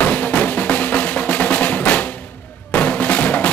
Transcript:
(no speech)